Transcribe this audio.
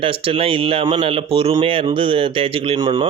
டஸ்ட்டெல்லாம் இல்லாமல் நல்லா பொறுமையாக இருந்து தேய்ச்சி க்ளீன் பண்ணோம்.